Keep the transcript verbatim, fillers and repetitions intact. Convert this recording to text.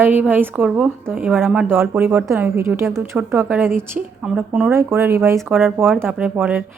Revise করব। তো এবার আমার দল পরিবর্তন, আমি ভিডিওটি একদম ছোট্ট আকারে দিচ্ছি। আমরা পুনরায় করে রিভাইজ করার পর তারপরে পরের।